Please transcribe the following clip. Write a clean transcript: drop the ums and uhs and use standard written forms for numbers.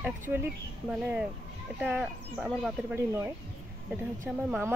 Actually মানে এটা আমার বাপের বাড়ি নয়, এটা হচ্ছে আমার মামা।